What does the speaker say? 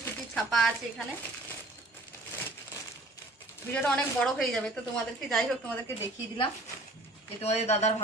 ছাপা আছে এখানে। ভিডিওটা অনেক বড় হয়ে যাবে, তো তোমাদেরকে যাই হোক তোমাদেরকে দেখিয়ে দিলাম যে তোমাদের দাদার।